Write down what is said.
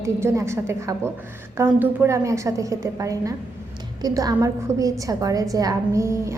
তিনজন একসাথে খাবো, কারণ দুপুরে আমি একসাথে খেতে পারি না। কিন্তু আমার খুবই ইচ্ছা করে যে আমি